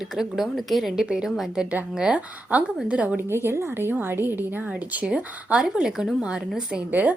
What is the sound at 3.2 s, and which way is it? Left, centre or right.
A woman's voice, right.